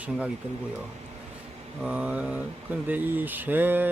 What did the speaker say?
생각이 들고요. 그런데 이 세